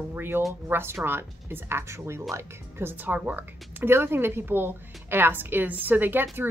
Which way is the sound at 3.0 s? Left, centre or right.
Right.